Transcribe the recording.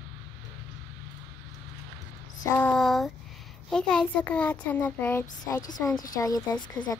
So, hey guys, welcome back to Birds. I just wanted to show you this because I